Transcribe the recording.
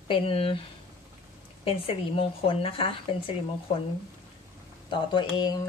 เป็นสิริมงคลนะคะ เป็นสิริมงคล ต่อตัวเอง